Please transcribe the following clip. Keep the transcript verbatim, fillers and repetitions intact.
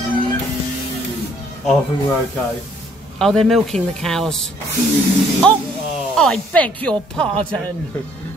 I think we're okay. Oh, they're milking the cows. Oh, oh. I beg your pardon.